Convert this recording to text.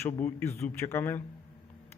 Що був із зубчиками.